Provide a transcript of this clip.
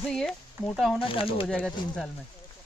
से ये मोटा होना चालू हो जाएगा 3 साल में।